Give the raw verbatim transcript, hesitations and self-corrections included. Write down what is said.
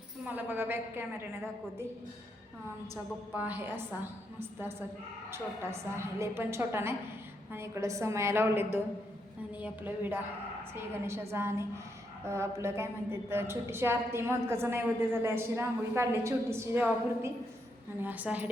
तुम्हाला बघा, बॅक कॅमेऱ्याने दाखवते. आमचा बाप्पा आहे असा मस्त, असा छोटासा आहे, लय पण छोटा नाही. आणि इकडं समया लावले दोन आणि आपलं विडा श्री गणेशाचा आणि आपलं काय म्हणते तर छोटीशी आरती, मोदकाचा नैवेद्य झाला. अशी रांगोळी काढली छोटीशी देवापुरती आणि असं आहे.